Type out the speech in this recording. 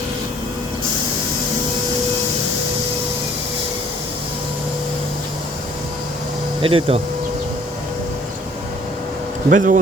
এটাই তো বেচবো।